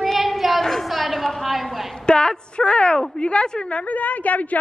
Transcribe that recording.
Ran down the side of a highway. That's true. You guys remember that? Gabby jumped.